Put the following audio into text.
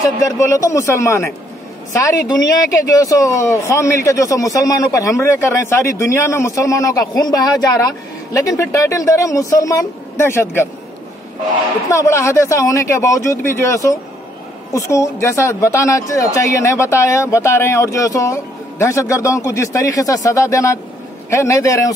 दहशतगर्द बोले तो मुसलमान है। सारी दुनिया के जो है सो कौम मिलके जो सो मुसलमानों पर हमले कर रहे हैं, सारी दुनिया में मुसलमानों का खून बहा जा रहा, लेकिन फिर टाइटल दे रहे हैं मुसलमान दहशतगर्द। इतना बड़ा हादसा होने के बावजूद भी जो है सो उसको जैसा बताना चाहिए नहीं बता रहे हैं, और जो है सो दहशतगर्दों को जिस तरीके से सजा देना है नहीं दे रहे हैं।